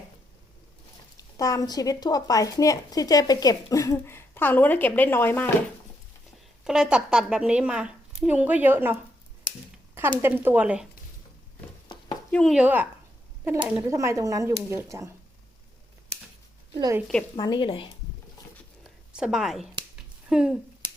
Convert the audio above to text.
ตามชีวิตทั่วไป เนี่ยที่เจ๊ไปเก็บ ทางนู้นเก็บได้น้อยมากเลย ก็เลยตัดตัดแบบนี้มา ยุงก็เยอะเนาะ คันเต็มตัวเลย ยุงเยอะอะ่ะ เป็นไรไม่รู้ทำไมตรงนั้นยุงเยอะจัง เลยเก็บมานี่เลย สบาย